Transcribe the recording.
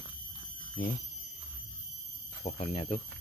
Ini pohonnya tuh.